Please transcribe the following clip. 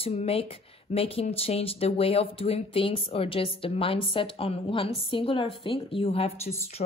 To make him change the way of doing things or just the mindset on one singular thing, you have to